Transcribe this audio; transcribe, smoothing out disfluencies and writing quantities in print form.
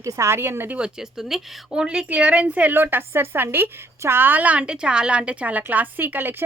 శారీ అన్నది వచ్చేస్తుంది. Only clearance సేల్లో టస్సర్స్ అండి. చాలా అంటే చాలా అంటే చాలా క్లాసీ కలెక్షన్.